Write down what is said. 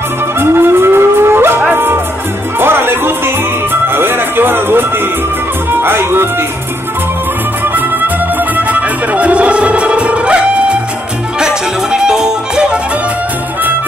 Órale, Guti. A ver a qué hora, Guti. Ay, Guti. Es vergonzoso. Échale bonito.